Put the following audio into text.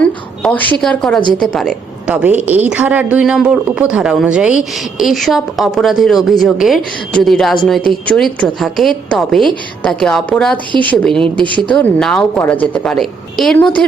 অস্বীকার করা যেতে পারে। তবে এই ধারার 2 নম্বর উপধারা অনুযায়ী এসব অপরাধের অভিযোগের যদি রাজনৈতিক চরিত্র থাকে, তবে তাকে অপরাধ হিসেবে নির্দেশিত নাও করা যেতে পারে। এর মধ্যে।